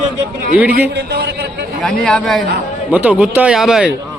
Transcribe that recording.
వీటికి? అన్ని 55. మొత్తం గుత్త 55.